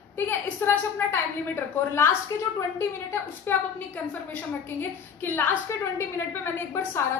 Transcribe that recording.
ठीक है। इस तरह से अपना टाइम लिमिट रखो और लास्ट के जो 20 मिनट है उस पर आप अपनी कंफर्मेशन रखेंगे कि लास्ट के 20 मिनट पे मैंने एक बार सारा।